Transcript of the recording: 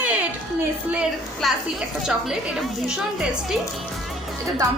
নেসলের classic একটা chocolate, এটা ভীষণ টেস্টি। এটার দাম।